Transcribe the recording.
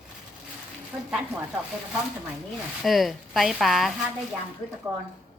เพิ่นตัดหัวสอบคนพร้อมสมัยนี้น่ะ เออ ไตปลา ถ้าได้ยำคือตะกอน